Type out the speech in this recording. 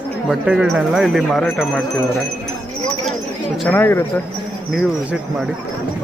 ಬಟ್ಟೆಗಳನ್ನೆಲ್ಲ ಇಲ್ಲಿ ಮಾರಾಟ ಮಾಡ್ತಿದ್ದಾರೆ. ಸೊ ಚೆನ್ನಾಗಿರುತ್ತೆ, ನೀವು ವಿಸಿಟ್ ಮಾಡಿ.